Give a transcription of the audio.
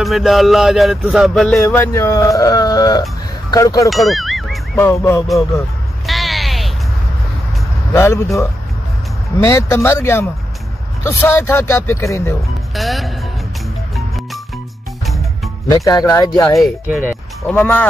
میݙا اللہ ڄاݨے، تساں بھلے ونڄو۔ کھڑو، کھڑو، کھڑو۔ ٻہو، ٻہو، ٻہو، ٻہو۔ ڳالھ ٻدھو، میں تاں مر ڳیا ہم، تساں اتھاں کیا پئے کریندے ہو؟ میکوں ہکڑا آئیڈیا ہے۔ کیڑھے؟ او ماما۔